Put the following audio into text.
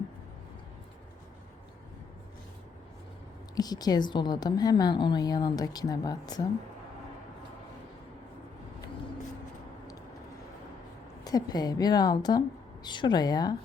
İki kez doladım. Hemen onun yanındakine battım. Tepeye bir aldım. Şuraya.